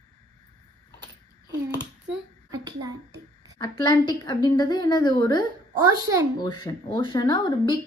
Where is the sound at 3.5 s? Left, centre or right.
Centre.